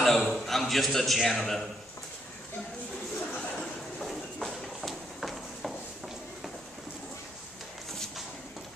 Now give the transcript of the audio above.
Know? I'm just a janitor.